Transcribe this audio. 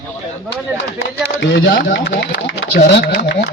Teja, Charan.